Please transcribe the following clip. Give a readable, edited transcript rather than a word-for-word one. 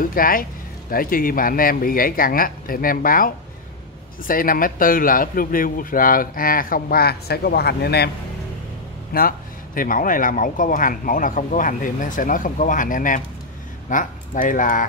Cái để chi mà anh em bị gãy cần á thì anh em báo C5m4 LWRA03 sẽ có bảo hành nha anh em. Đó, thì mẫu này là mẫu có bảo hành, mẫu nào không có bảo hành thì em sẽ nói không có bảo hành nha anh em. Đó, đây là.